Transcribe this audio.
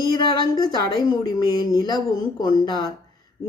நீரடங்கு சடைமுடிமேல் நிலவும் கொண்டார்.